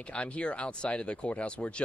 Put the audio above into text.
I'm here outside of the courthouse where